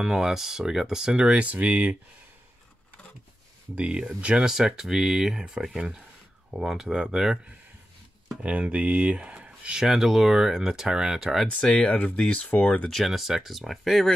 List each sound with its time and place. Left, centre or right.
0.0 s speech: centre
1.4 s speech: right
3.7 s speech: right
4.5 s speech: centre
8.4 s speech: right
9.8 s speech: centre
11.7 s speech: left
13.0 s speech: centre